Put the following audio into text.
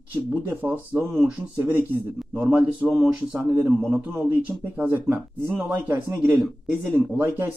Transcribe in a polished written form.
Ki bu defa slow motion severek izledim. Normalde slow motion sahnelerin monoton olduğu için pek haz etmem. Dizinin olay hikayesine girelim. Ezel'in olay hikayesi.